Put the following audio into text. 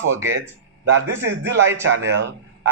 Forget that this is Delight Channel.